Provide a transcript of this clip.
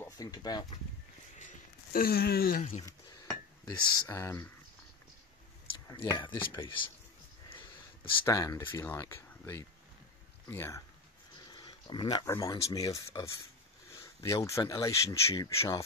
Got to think about this, yeah, this piece, the stand, if you like. I mean, that reminds me of the old ventilation tube shaft.